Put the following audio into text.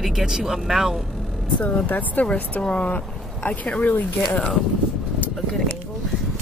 To get you a mount. So that's the restaurant. I can't really get a good angle.